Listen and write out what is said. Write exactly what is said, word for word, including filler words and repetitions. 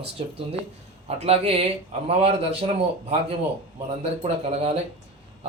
చెప్తుంది. అట్లాగే అమ్మవారి దర్శనము భాగ్యము మనందరికి కూడా కలగాలి.